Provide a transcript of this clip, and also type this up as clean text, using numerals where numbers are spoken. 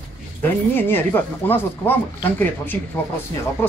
Да не, ребят, у нас вот к вам конкретно вообще никаких вопросов нет. Вопрос.